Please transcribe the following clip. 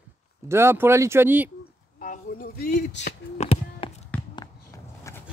2-1 pour la Lituanie. Aronovic.